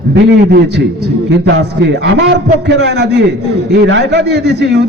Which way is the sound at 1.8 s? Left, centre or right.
Right.